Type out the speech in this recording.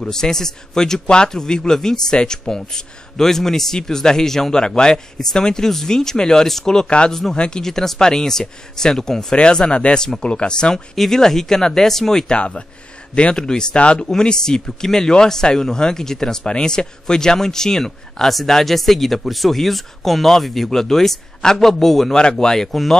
Grossenses foi de 4,27 pontos. Dois municípios da região do Araguaia estão entre os 20 melhores colocados no ranking de transparência, sendo Confresa na 10ª colocação e Vila Rica na 18ª. Dentro do estado, o município que melhor saiu no ranking de transparência foi Diamantino. A cidade é seguida por Sorriso, com 9,2, Água Boa, no Araguaia, com